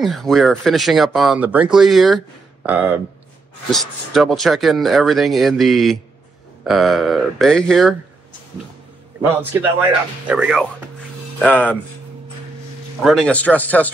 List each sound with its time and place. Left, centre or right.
0.0 s speech: centre
4.1 s speech: centre
9.2 s speech: centre
13.0 s speech: centre